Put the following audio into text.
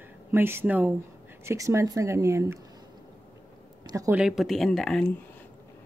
May snow. 6 months na ganyan. Nakulay puti ang daan.